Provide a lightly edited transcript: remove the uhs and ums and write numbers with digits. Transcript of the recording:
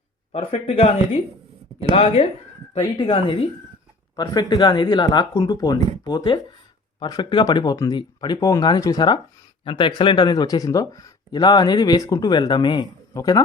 పర్ఫెక్ట్గా అనేది ఇలాగే టైట్గా అనేది పర్ఫెక్ట్గా అనేది ఇలా లాక్కుంటూ పోండి. పోతే పర్ఫెక్ట్గా పడిపోతుంది. పడిపోగానే చూసారా ఎంత ఎక్సలెంట్ అనేది వచ్చేసిందో. ఇలా అనేది వేసుకుంటూ వెళ్ళడమే. ఓకేనా?